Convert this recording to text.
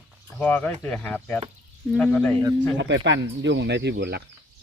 พอก็ได้ซื้อ58แล้วก็ได้ เอาไปปั้นอยู่หม่องใดพี่บุญหลัก